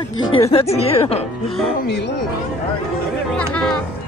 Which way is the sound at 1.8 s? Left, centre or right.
Left.